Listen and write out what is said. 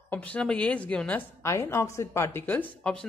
Option number A is given as iron oxide particles. Option